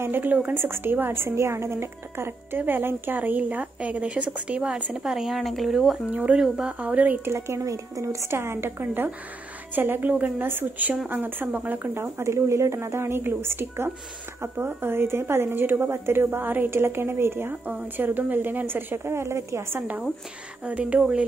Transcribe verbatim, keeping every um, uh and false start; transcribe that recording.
എന്റെ glue gun sixty വാട്ട്സിന്റെ ആണ്. ഇതിന്റെ കറക്റ്റ് വില എനിക്കറിയില്ല. ഏകദേശം സിക്സ്റ്റി വാട്ട്സിന് പറയുകയാണെങ്കിൽ ഒരു അഞ്ഞൂറ് രൂപ ആ ഒരു റേറ്റിലൊക്കെയാണ് വരിക. അതിനൊരു സ്റ്റാൻഡൊക്കെ ഉണ്ട്. ചില ഗ്ലൂ ഗണ്ണിന് സ്വിച്ചും അങ്ങനത്തെ സംഭവങ്ങളൊക്കെ ഉണ്ടാവും. അതിലുള്ളിലിടുന്നതാണ് ഈ ഗ്ലൂ സ്റ്റിക്ക്. അപ്പോൾ ഇത് പതിനഞ്ച് രൂപ പത്ത് രൂപ ആ റേറ്റിലൊക്കെയാണ് വരിക. ചെറുതും വലുതിനനുസരിച്ചൊക്കെ വില വ്യത്യാസം ഉണ്ടാവും. ഇതിന്റെ ഉള്ളിൽ.